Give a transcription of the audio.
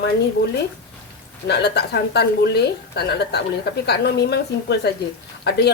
Manis boleh, nak letak santan boleh, tak nak letak boleh. Tapi Kak Noh memang simple saja. Ada yang